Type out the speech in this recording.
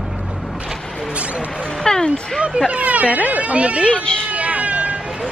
And that's better on the beach.